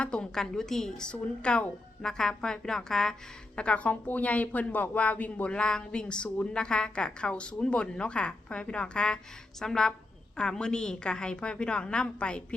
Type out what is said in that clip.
ตรงกันอยู่ที่ 09 นะคะพ่อแม่พี่น้องคะแล้วก็ของปูใหญ่เพิ่นบอกว่าวิ่งบนล่างวิ่ง0นะคะกะเข้า0บนเนาะค่ะพ่อแม่พี่น้องคะสำหรับมื้อนี้ก็ให้พ่อแม่พี่น้องนำไปพิ